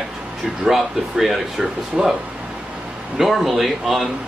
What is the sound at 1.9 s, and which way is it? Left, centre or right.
Speech, centre.